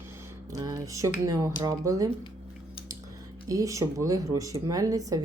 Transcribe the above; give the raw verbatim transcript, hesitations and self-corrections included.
Е, Щоб не ограбили і щоб були гроші. Мельниця.